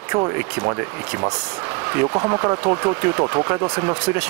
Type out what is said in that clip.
京駅まで行きます。で、横浜から東京っていうと東海道線の普通列車。